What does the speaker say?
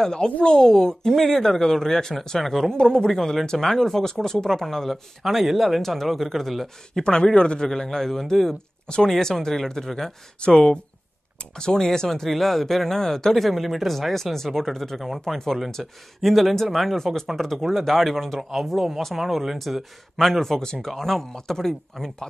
அது அவ்வளோ இம்மீடியட்டாக இருக்குது அதோட ரியாக்ஷன். ஸோ எனக்கு ரொம்ப ரொம்ப பிடிக்கும் அந்த lens. Manual focus கூட சூப்பராக பண்ணாதில்ல. ஆனால் எல்லா லென்ஸும் அந்த அளவுக்கு இருக்கிறது இல்லை. இப்போ நான் வீடியோ எடுத்துகிட்டு இருக்கேன் இல்லைங்களா, இது வந்து சோனி A7 IIIல எடுத்துகிட்டு இருக்கேன். So Sony A7 IIIல அது பேர் என்ன, 35 mm சைஸ் லென்ஸில் போட்டு எடுத்துகிட்டு இருக்கேன், 1.4 லென்ஸ். இந்த லென்ஸில் மேனுவல் ஃபோக்கஸ் பண்ணுறதுக்குள்ள தாடி வளர்ந்துரும். அவ்வளோ மோசமான ஒரு லென்ஸ் இது மேனுவல் ஃபோக்கஸிங்க்கு. ஆனால் மற்றபடி ஐ மீன்.